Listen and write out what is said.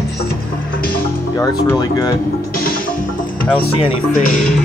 The art's really good. I don't see any fade.